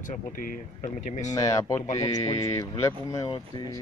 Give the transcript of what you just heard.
Από ό,τι παίρνουμε και εμείς. Ναι, από ό,τι βλέπουμε ότι.